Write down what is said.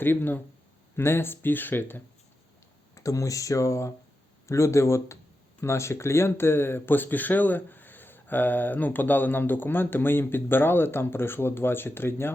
Потрібно не спішити. Тому що люди, от наші клієнти, поспішили, ну, подали нам документи, ми їм підбирали, там пройшло 2 чи 3 дня.